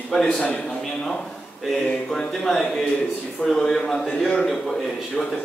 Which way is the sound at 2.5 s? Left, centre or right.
Centre.